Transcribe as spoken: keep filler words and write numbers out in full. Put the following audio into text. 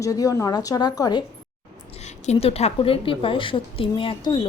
যদিও নড়াচড়া করে, কিন্তু ঠাকুরের কৃপায় সত্যি মেয়ে একদম।